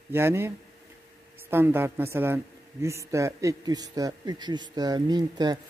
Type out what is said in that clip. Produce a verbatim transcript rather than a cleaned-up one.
Ya'ni standart, masalan, yuzta, ikki yuzta, uch yuzta, mingta.